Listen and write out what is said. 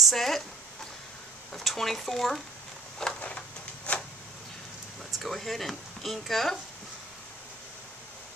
Set of 24. Let's go ahead and ink up.